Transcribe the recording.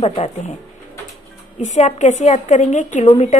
बताते हैं। इसे आप कैसे याद करेंगे? किलोमीटर।